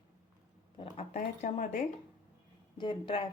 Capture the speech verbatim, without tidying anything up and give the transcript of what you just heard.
तर आता ह्याच्यामध्ये जे ड्राय.